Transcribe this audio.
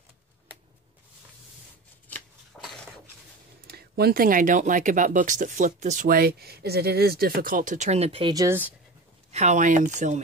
One thing I don't like about books that flip this way is that it is difficult to turn the pages how I am filming.